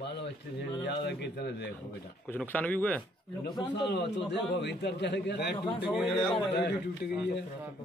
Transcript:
बाल बच्चे ज़्यादा कितने देखो बेटा। कुछ नुकसान भी हुआ है? नुकसान हो तो देखो भीतर चले गया, टूट गई है।